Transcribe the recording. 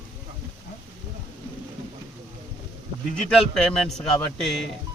Digital payments కాబట్టి.